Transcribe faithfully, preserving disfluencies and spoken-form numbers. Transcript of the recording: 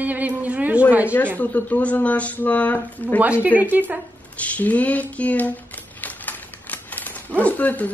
Время не жую. Ой, я что-то тоже нашла. Бумажки какие-то. Чеки. А что это?